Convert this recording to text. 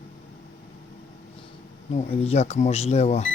Ну, як можливо.